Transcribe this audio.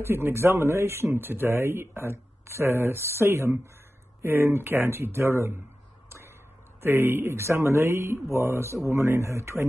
Did an examination today at Seaham in County Durham. The examinee was a woman in her